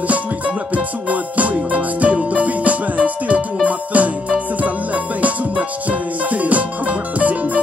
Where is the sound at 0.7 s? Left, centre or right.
Right.